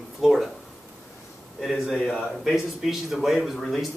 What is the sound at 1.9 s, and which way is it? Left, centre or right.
Speech, centre.